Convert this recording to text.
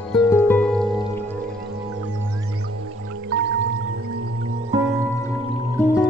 (no speech)